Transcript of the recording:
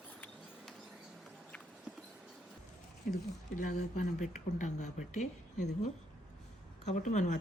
ఇదిగో ఇలాగ మనం పెట్టుకుంటాం కాబట్టి, ఇదిగో కాబట్టి మనం.